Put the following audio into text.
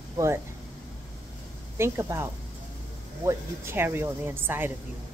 But think about what you carry on the inside of you.